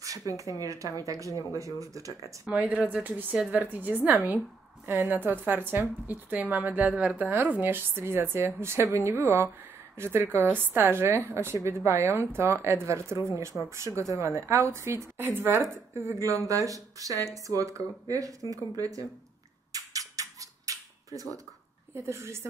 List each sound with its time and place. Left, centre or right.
0.0 s speech: right
2.4 s speech: centre; by 19.0 s right
19.7 s a sound: right
21.9 s speech: right